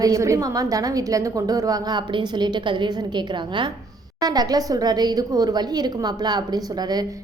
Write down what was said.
எப்படி மாமா தனம் வீட்டிலேருந்து கொண்டு வருவாங்க அப்படின்னு சொல்லிட்டு கதிரேசன் கேட்குறாங்க. டக்ளஸ் சொல்கிறாரு, இதுக்கு ஒரு வழி இருக்கு மாப்பிள்ள அப்படின்னு சொல்கிறாரு.